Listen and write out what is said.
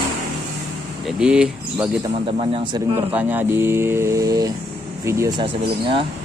Jadi bagi teman-teman yang sering bertanya di video saya sebelumnya,